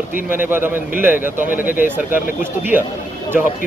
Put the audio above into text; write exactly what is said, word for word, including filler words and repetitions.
तीन महीने बाद हमें मिल जाएगा तो हमें लगेगा ये सरकार ने कुछ तो दिया जो आपकी।